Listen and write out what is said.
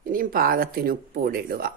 ഇനിയും പാകത്തിന് ഉപ്പുകൂടി ഇടുക.